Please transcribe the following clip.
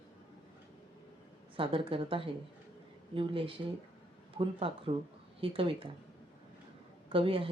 सादर करत आहे इवलेसे फुलपाखरू ही कविता. कवी आहे.